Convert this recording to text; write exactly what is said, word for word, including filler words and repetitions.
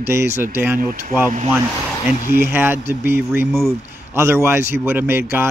Days of Daniel twelve one, and he had to be removed. Otherwise, he would have made God.